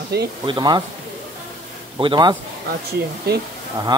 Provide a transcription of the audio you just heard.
Sí. Un poquito más. Un poquito más. Ah, sí, sí. Ajá.